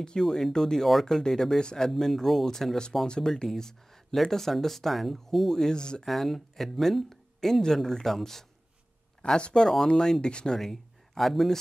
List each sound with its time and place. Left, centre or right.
0.2 s speech: centre
1.6 s speech: left
2.0 s speech: centre
4.1 s speech: centre
5.6 s speech: left
6.0 s speech: centre
9.2 s speech: left
9.8 s speech: left
10.5 s speech: centre